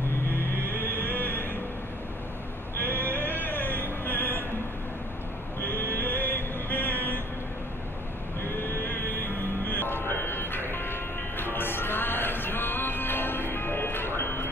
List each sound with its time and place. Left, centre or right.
0.7 s a sound: left
2.7 s music: left
5.6 s music: left
8.6 s music: left